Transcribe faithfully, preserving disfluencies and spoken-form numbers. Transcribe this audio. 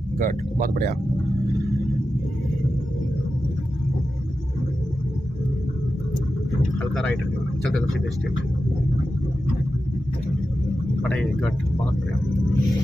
Good, बहुत बढ़िया। हल्का राइट रखना, चलते तो सीधे स्ट्रेट। बढ़िया, गुड, बहुत बढ़िया।